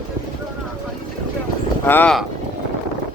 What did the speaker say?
हा.